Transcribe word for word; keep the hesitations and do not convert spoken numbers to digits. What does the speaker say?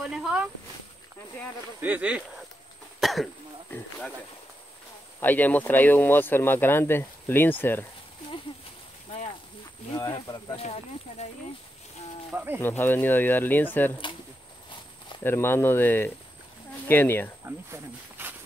Sí, sí. Gracias. Ahí ya hemos traído un mozo el más grande, Lincer. Nos ha venido a ayudar Lincer, hermano de Kenia.